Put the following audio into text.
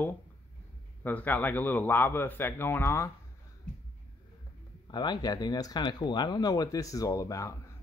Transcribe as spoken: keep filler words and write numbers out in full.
So it's got like a little lava effect going on. I like that thing. That's kinda cool. I don't know what this is all about.